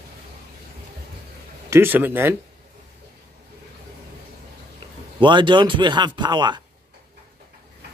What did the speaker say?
Do something then. Why don't we have power?